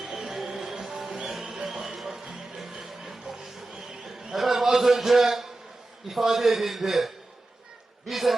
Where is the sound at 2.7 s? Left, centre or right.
Right.